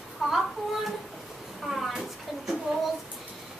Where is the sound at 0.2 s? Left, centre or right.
Centre.